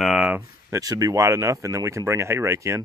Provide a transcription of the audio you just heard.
It should be wide enough, and then we can bring a hayrake in.